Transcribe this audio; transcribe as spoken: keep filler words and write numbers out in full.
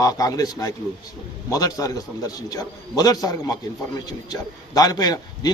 కాంగ్రెస్ నాయకులు మొదటిసారిగా సందర్శించారు. మొదటిసారిగా మాకు ఇన్ఫర్మేషన్ ఇచ్చారు. దానిపైన.